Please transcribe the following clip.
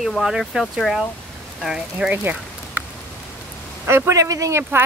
Your water filter out. All right, here, right here. I put everything in plastic.